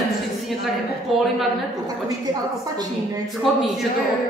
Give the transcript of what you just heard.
Přesně tak jako póly magnetu. Takový ty ale opačný, ne? Shodný, že to.